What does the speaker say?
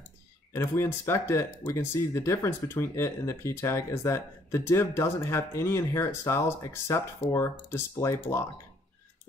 And if we inspect it, we can see the difference between it and the p tag is that the div doesn't have any inherent styles except for display block.